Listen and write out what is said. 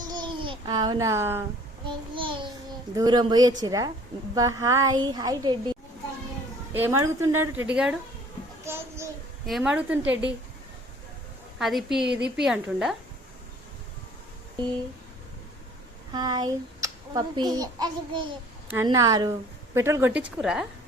అవునా, దూరం పోయి వచ్చిరా? బా, hi hi teddy. ఏమడుగుతున్నాడు టెడ్డిగాడు? ఏమడుగుతుంది టెడ్డి? అది పి ఇది పి అంటుండా? హాయ్ పప్పి అన్నారు. పెట్రోల్ కొట్టించుకురా?